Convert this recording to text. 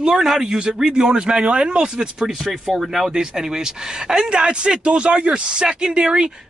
Learn how to use it, read the owner's manual, and most of it's pretty straightforward nowadays anyways. And that's it. Those are your secondary